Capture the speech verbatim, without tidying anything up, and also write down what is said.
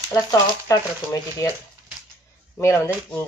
நல்லா சாஃப்டாக இருக்கும் மெட்டீரியல். மேலே வந்து இந்த.